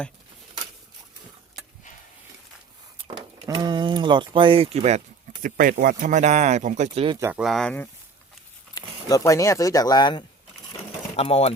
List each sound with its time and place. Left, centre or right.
3.3 s speech: centre
7.2 s speech: centre
8.7 s speech: centre